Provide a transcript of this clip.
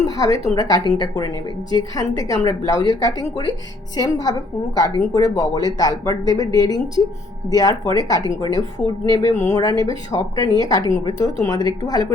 ভাবে তোমরা কাটিংটা করে নেবে। যেখান থেকে আমরা ব্লাউজের কাটিং করি সেমভাবে পুরো কাটিং করে বগলে তালপাট দেবে 1.5 ইঞ্চি, দেওয়ার পরে কাটিং করে নেবে। ফুট নেবে, মোহরা নেবে, সবটা নিয়ে কাটিং করবে। তো তোমাদের একটু ভালো করে।